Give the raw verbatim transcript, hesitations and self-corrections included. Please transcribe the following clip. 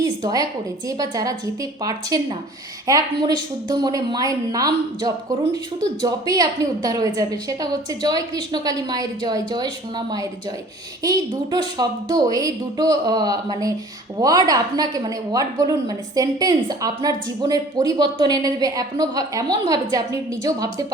Please দয়া করে যে বা যারা যেতে পারছেন না, এক মনে শুদ্ধ মনে মায়ের নাম জপ করুন। শুধু জপেই আপনি উদ্ধার হয়ে যাবেন। সেটা হচ্ছে জয় কৃষ্ণকালী মায়ের জয়, জয় সোনা মায়ের জয়। এই দুটো শব্দ, এই দুটো মানে ওয়ার্ড আপনাকে, মানে ওয়ার্ড বলুন মানে সেন্টেন্স, আপনার জীবনের পরিবর্তন এনে দেবে এমনভাবে যে আপনি নিজেও ভাবতে।